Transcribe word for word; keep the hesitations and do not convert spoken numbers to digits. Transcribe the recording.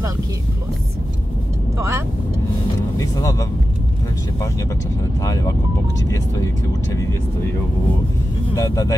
Veliki plus. Tvoja? Mm, nisam znao da previše pažnje obraćaš na detalje, ovako po kući gdje stoji ključevi, gdje stoji ovo, da, da, da.